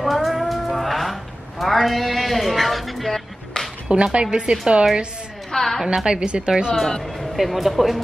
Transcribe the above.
Wow. Party! Kung na kay visitors. Ha? Kung na kay visitors ba? Kay mo dako.